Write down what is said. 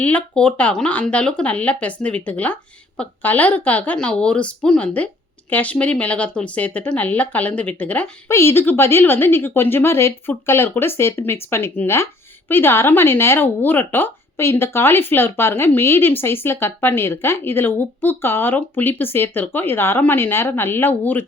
நல்லா கோட் ஆகணும். அந்த அளவுக்கு நல்லா பிசைந்து விட்டுக்கலாம். இப்போ கலருக்காக நான் ஒரு ஸ்பூன் வந்து காஷ்மீரி மிளகாத்தூள் சேர்த்துட்டு நல்லா கலந்து விட்டுக்கிறேன். இப்போ இதுக்கு பதில் வந்து நீங்கள் கொஞ்சமாக red food colour கூட சேர்த்து மிக்ஸ் பண்ணிக்கோங்க. இப்போ இது அரை மணி நேரம் ஊறட்டும். இப்போ இந்த காலிஃப்ளவர் பாருங்கள், மீடியம் சைஸில் கட் பண்ணியிருக்கேன். இதில் உப்பு, காரம், புளிப்பு சேர்த்துருக்கோம். இது அரை மணி நேரம் நல்லா ஊறிச்சு.